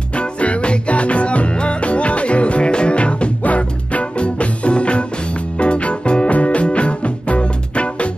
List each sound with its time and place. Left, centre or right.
0.1 s music: left